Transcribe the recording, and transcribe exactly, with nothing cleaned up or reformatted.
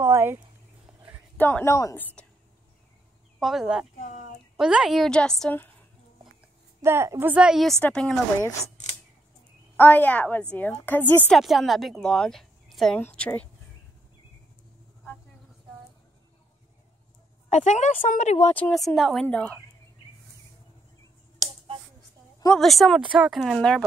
I don't know. What was that? God. Was that you, Justin? That was that you stepping in the leaves? Oh yeah, it was you. Because you stepped on that big log thing, tree. I think there's somebody watching us in that window. Well, there's somebody talking in there, but.